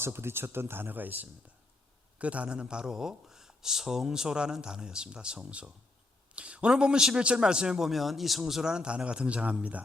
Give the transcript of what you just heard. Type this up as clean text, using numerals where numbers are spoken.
부딪혔던 단어가 있습니다. 그 단어는 바로 성소라는 단어였습니다. 성소. 오늘 보면 11절 말씀에 보면 이 성소라는 단어가 등장합니다.